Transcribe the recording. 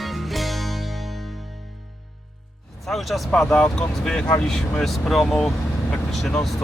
Cały czas pada, odkąd wyjechaliśmy z promu, praktycznie non-stop.